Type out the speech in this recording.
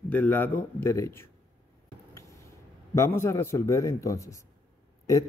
del lado derecho. Vamos a resolver entonces.